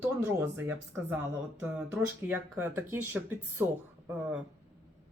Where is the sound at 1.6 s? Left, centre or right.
Centre.